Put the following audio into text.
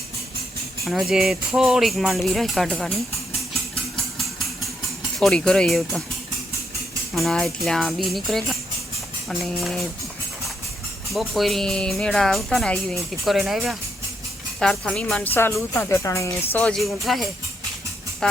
અને હજે થોડીક માંડવી રહી કાઢવાની, થોડીક રહી આવતા. અને આ એટલે આ બી નીકળે. અને બપોરી મેળા આવતા ને આવ્યું અહીંથી કરીને આવ્યા. તારથા મહેમાન ચાલુ હતા તે અટાણે 100 જેવું થાય.